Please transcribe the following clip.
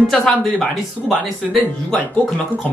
진짜 사람들이 많이 쓰고 많이 쓰는 데는 이유가 있고 그만큼.